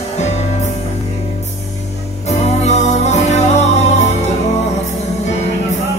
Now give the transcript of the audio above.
No, no, no, no.